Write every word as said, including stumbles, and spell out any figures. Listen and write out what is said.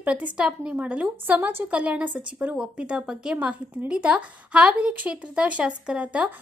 ಪ್ರತಿಷ್ಠಾಪನೆ ಮಾಡಲು ಸಮಾಜ ಕಲ್ಯಾಣ ಸಚಿವರು ಒಪ್ಪಿದ ಬಗ್ಗೆ ಮಾಹಿತಿ ನೀಡಿದ ಹಾವೇರಿ ಕ್ಷೇತ್ರದ ಶಾಸಕರಾದ.